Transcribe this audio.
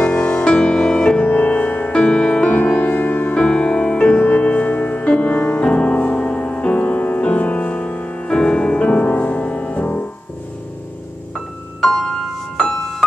(no speech)